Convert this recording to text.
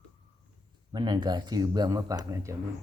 มันนั่นก็ซื้อเบื้องมาฝากนะเจ้ารุ่น